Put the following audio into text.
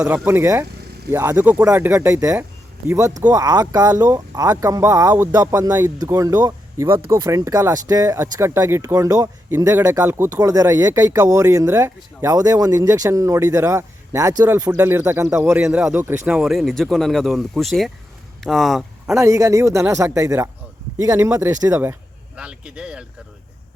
ಅದ್ರ ಅಪ್ಪನಿಗೆ ಅದಕ್ಕೂ ಕೂಡ ಅಡ್ಡಗಟ್ಟೈತೆ. ಇವತ್ತಿಗೂ ಆ ಕಾಲು, ಆ ಕಂಬ, ಆ ಉದ್ದಪ್ಪನ್ನ ಇದ್ಕೊಂಡು ಇವತ್ತಿಗೂ ಫ್ರಂಟ್ ಕಾಲು ಅಷ್ಟೇ ಅಚ್ಚುಕಟ್ಟಾಗಿ ಇಟ್ಕೊಂಡು ಹಿಂದೆಗಡೆ ಕಾಲು ಕೂತ್ಕೊಳ್ದೇ ಇರೋ ಏಕೈಕ ಓರಿ ಅಂದರೆ, ಯಾವುದೇ ಒಂದು ಇಂಜೆಕ್ಷನ್ ನೋಡಿದಾರ, ನ್ಯಾಚುರಲ್ ಫುಡ್ಡಲ್ಲಿ ಇರ್ತಕ್ಕಂಥ ಓರಿ ಅಂದರೆ ಅದು ಕೃಷ್ಣ ಓರಿ. ನಿಜಕ್ಕೂ ನನಗದು ಒಂದು ಖುಷಿ. ಅಣ್ಣ, ಈಗ ನೀವು ದನ ಸಾಕ್ತಾ ಇದ್ದೀರಾ. ಈಗ ನಿಮ್ಮ ಹತ್ರ ಎಷ್ಟಿದ್ದಾವೆ? ನಾಲ್ಕಿದೆ, ಎರಡು ಕರು ಇದೆ.